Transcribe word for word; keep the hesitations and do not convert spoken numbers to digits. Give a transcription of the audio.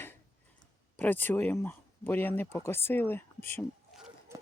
Працюємо. Бур'яни покосили. В общем,